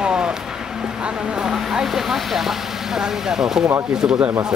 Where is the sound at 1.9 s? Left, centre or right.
Centre.